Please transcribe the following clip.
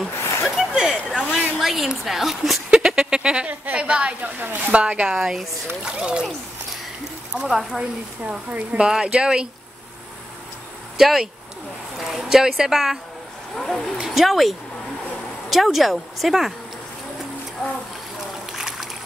Look at this. I'm wearing leggings now. Okay, bye. Don't show me. Bye, guys. Oh my gosh, hurry, hurry, hurry. Bye. Joey. Joey. Joey, say bye. Joey. Jojo, say bye. Oh.